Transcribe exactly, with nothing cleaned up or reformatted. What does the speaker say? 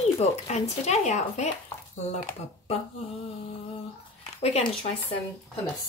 Book, and today out of it, la ba ba, we're going to try some hummus.